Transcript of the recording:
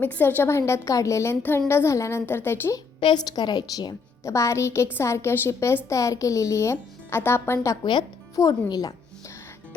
मिक्सरच्या भांड्यात काढलेले आणि थंड झाल्यानंतर त्याची पेस्ट करायची आहे. तर बारीक एकसारखी अशी पेस्ट तयार केलेली आहे. आता आपण टाकूयात फोडणीला.